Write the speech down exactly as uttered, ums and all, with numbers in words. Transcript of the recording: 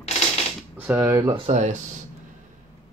So, like I say, it's